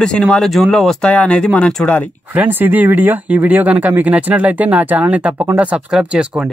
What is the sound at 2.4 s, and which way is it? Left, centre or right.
Speech, right.